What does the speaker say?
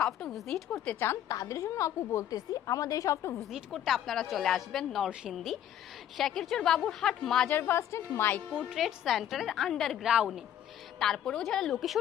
শপটা ভিজিট করতে চান তাদের জন্য আপু বলতেছি, আমাদের শপটা ভিজিট করতে আপনারা চলে আসবেন নরসিংদী শেখেরচর বাবুরহাট মাজার bus stand micro trade সেন্টারের আন্ডারগ্রাউন্ডে। তারপরেও যারা লোকেশন